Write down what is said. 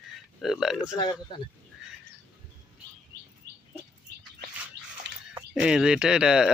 এই যে এটা এটা।